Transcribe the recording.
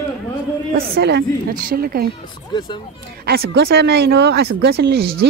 والسلام، هادشي اللي كاين. اسكواس ماينو، اسكواس الجديد.